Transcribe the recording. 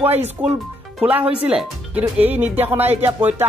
পুৱাই স্কুল খোলা হৈছিলে, কিন্তু এই নিৰ্দেশনা এতিয়া।